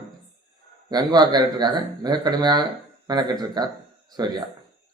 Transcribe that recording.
கங்குவா கேரக்டருக்காக மிக கடுமையாக மெனக்கெட்டிருக்கார் சூர்யா.